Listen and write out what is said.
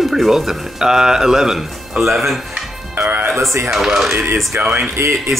Pretty well tonight. 11. 11. All right, let's see how well it is going. It is